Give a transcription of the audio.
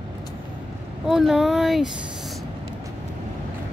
Oh, nice.